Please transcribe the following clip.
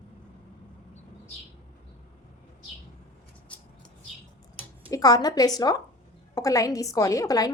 ఈ కార్నర్ ప్లేస్లో ఒక లైన్ గీసుకోవాలి. ఒక లైన్.